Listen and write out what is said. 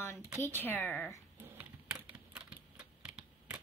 Teacher.